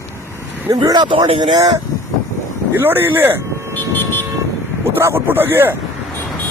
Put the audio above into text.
ನಿಮ್ ವಿಡಿಯೋ ತಗೊಂಡಿದ್ದೀನಿ. ಇಲ್ಲಿ ನೋಡಿ, ಇಲ್ಲಿ ಉತ್ತರ ಕೊಟ್ಬಿಟ್ಟೋಗಿ.